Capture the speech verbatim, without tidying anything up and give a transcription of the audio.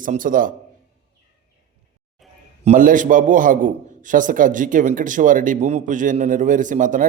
ಸಂಸದ ಮಲ್ಲೇಶ್ ಬಾಬು ಹಾಗೂ ಶಾಸಕ ಜಿ ಕೆ ವೆಂಕಟಶಿವಾರೆಡ್ಡಿ ಭೂಮಿ ಪೂಜೆಯನ್ನು ನೆರವೇರಿಸಿ ಮಾತನಾಡಿ.